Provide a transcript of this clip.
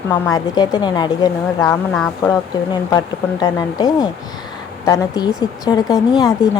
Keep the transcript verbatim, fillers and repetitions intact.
మా మరిదికైతే నేను అడిగాను, రాము నాకు కూడా ఒకటి నేను పట్టుకుంటానంటే తను తీసి ఇచ్చాడు, కానీ అది.